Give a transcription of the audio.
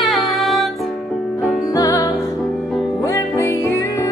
Out of love with you.